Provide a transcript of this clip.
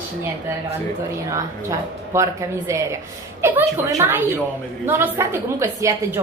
Niente del Grande Torino, eh? Cioè, porca miseria. E voi come mai, nonostante comunque siate giovani,